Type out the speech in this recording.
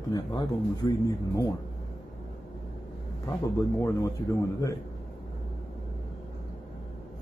Opened that Bible and was reading even more. Probably more than what you're doing today.